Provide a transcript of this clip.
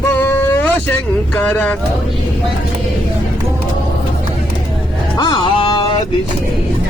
Shankara Adi.